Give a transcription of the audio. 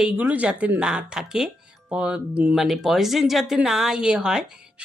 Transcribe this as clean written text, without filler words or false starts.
এইগুলো যাতে না থাকে, মানে পয়জন যাতে না ইয়ে হয়।